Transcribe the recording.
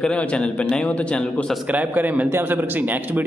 करें और चैनल पर नए हो तो चैनल को सब्सक्राइब करें। मिलते हैं आपसे किसी नेक्स्ट वीडियो।